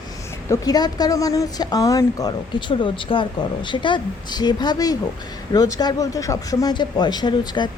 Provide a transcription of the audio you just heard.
তো কিরাত করো মানে হচ্ছে আর্ন করো, কিছু রোজগার করো, সেটা যেভাবেই হোক। রোজগার বলতে সবসময় যে পয়সা রোজগার।